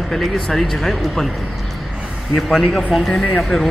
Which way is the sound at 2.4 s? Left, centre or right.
Centre.